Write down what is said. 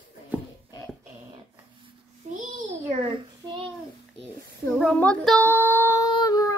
See, your king is so Ramadan.